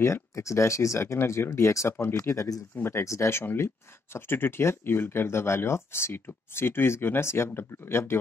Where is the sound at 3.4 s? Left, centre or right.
Left.